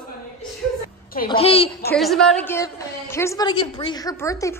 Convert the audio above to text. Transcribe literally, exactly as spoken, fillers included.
Okay, okay, Kira's about to give Kira's about to give Bree her birthday.